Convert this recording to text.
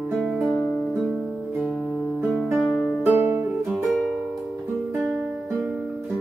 (no speech)